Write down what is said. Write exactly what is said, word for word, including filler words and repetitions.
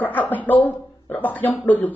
ក្រអៅបេះដូងរបស់ខ្ញុំដូចលោក។